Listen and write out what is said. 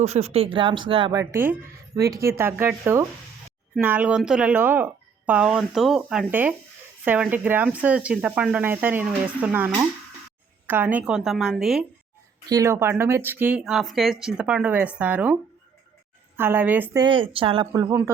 250 grams కాబట్టి వీటికి తగ్గట్టు 4 వంతులలో పావంతు అంటే 70 గ్రామ్స్ చింతపండునైతే నేను వేస్తున్నాను. కానీ కొంతమంది కిలో పండు మిర్చికి హాఫ్ కేజీ చింతపండు వేస్తారు. అలా వేస్తే చాలా పులుపు ఉంటుంది.